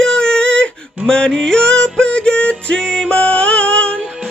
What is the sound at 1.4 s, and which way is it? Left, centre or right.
Music, centre.